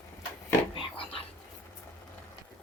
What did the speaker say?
വേഗം.